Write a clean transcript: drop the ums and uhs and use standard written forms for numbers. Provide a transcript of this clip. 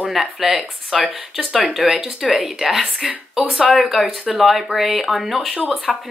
Or Netflix, so just don't do it, just do it at your desk. Also, go to the library. I'm not sure what's happening.